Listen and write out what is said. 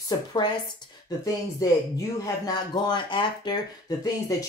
suppressed, the things that you have not gone after, the things that